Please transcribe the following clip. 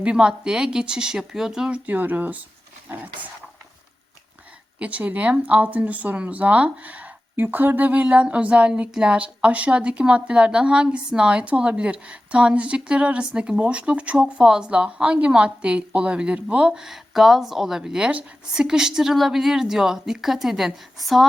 Bir maddeye geçiş yapıyordur diyoruz. Evet. Geçelim 6. sorumuza. Yukarıda verilen özellikler aşağıdaki maddelerden hangisine ait olabilir? Tanecikleri arasındaki boşluk çok fazla. Hangi madde olabilir bu? Gaz olabilir. Sıkıştırılabilir diyor. Dikkat edin. Sağ